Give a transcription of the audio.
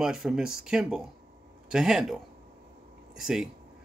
Much for Miss Kimble to handle. See?